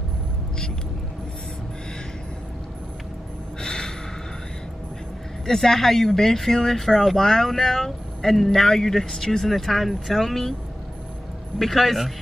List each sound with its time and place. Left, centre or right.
3.6 s gasp: left
5.5 s speech: centre
9.5 s speech: centre
11.5 s speech: centre